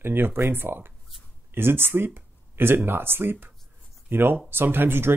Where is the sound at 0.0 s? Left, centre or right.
Right.